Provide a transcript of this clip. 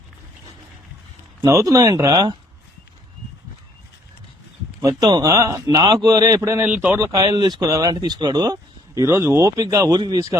నవ్వుతున్నాయంట్రా మొత్తం. నాకు అరే ఎప్పుడైనా వెళ్ళి తోటలో కాయలు తీసుకురా అంటే తీసుకురాడు. ఈరోజు ఓపికగా ఊరికి తీసుకు.